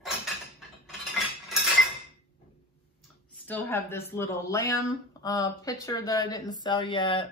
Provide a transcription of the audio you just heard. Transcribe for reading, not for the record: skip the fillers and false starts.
Still have this little lamb pitcher that I didn't sell yet.